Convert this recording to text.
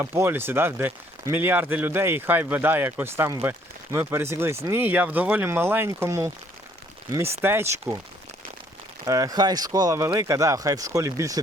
Полісі, да, де мільярди людей, і хай би, да, якось там би ми пересіклись. Ні, я в доволі маленькому містечку. Хай школа велика, да, хай в школі більше.